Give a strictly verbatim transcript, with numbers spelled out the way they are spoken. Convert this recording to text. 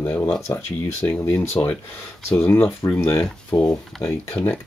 There, well, that's actually you seeing on the inside. So there's enough room there for a connector.